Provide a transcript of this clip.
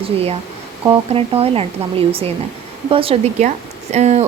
ചെയ്യുക? കോക്കനട്ട് ഓയിലാണ് നമ്മൾ യൂസ് ചെയ്യുന്നത്. അപ്പോൾ ശ്രദ്ധിക്കുക.